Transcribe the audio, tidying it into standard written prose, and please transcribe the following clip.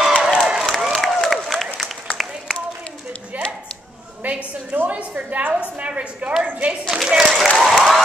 First, they call him the Jet. Make some noise for Dallas Mavericks guard Jason Terry.